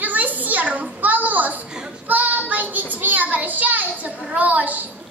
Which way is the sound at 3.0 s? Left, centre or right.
Right.